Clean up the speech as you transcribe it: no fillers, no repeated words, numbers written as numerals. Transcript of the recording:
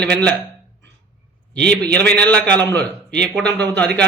వినలే. ఈ 20 నెలల కాలంలో ఈ కూటమి ప్రభుత్వం అధికారం.